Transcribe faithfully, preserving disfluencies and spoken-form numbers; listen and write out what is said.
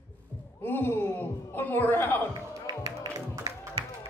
Ooh, one more round.